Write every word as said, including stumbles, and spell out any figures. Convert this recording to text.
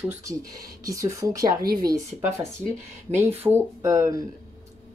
Choses qui, qui se font, qui arrivent et c'est pas facile. Mais il faut euh,